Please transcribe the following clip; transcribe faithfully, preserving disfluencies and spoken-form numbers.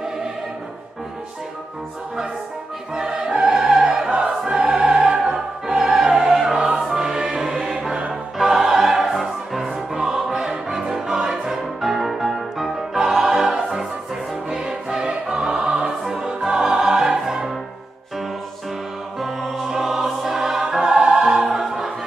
Bin ich still, so heiß, ich werde.